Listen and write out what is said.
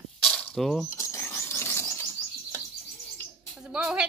તો. પછી બહુ.